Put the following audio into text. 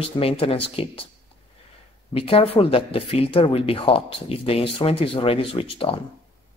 Maintenance kit. Be careful that the filter will be hot if the instrument is already switched on.